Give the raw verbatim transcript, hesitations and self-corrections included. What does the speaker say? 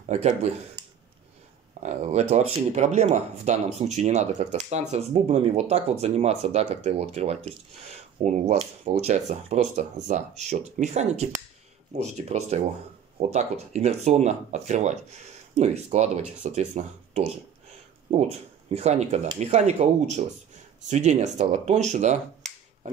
Как бы это вообще не проблема. В данном случае не надо как-то станция с бубнами вот так вот заниматься, да, как-то его открывать. То есть он у вас получается просто за счет механики. Можете просто его вот так вот инерционно открывать. Ну и складывать, соответственно, тоже. Ну вот, механика, да. Механика улучшилась. Сведение стало тоньше, да.